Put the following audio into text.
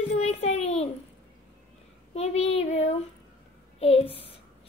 This is really exciting. My Beanie Boo is